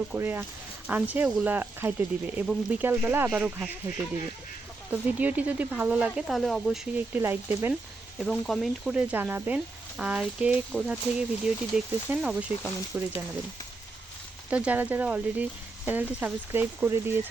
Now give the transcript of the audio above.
করে আনছে ওগুলা খাইতে দিবে এবং বিকালবেলা আবারও ঘাস খাইতে দিবে। তো ভিডিওটি যদি ভালো লাগে তাহলে অবশ্যই একটি লাইক দেবেন এবং কমেন্ট করে জানাবেন, আর কে কোথা থেকে ভিডিওটি দেখতেছেন অবশ্যই কমেন্ট করে জানাবেন। তো যারা যারা অলরেডি চ্যানেলটি সাবস্ক্রাইব করে দিয়েছে।